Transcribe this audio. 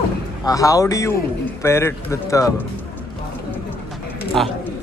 How do you pair it with the?